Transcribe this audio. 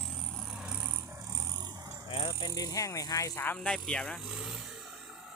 แต่เป็นดินแห้งในไฮ3ได้เปรียบนะ